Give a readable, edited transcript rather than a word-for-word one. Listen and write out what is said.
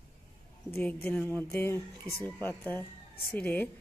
দু একদিনের মধ্যে কিছু পাতা ছিঁড়ে।